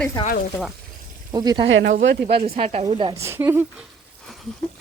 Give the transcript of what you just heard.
વાળ ઓટવા ઊભી થાય અને બધી બાજુ છાંટા ઉડાડશે.